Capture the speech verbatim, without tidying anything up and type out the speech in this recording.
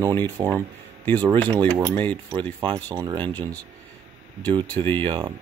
No need for them. These originally were made for the five-cylinder engines due to the uh,